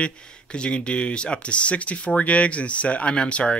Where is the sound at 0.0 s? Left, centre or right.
Left.